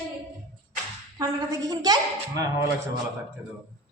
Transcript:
ঠান্ডাটা থেকে কে? না, ভালো লাগছে, ভালো থাকতে দেবো।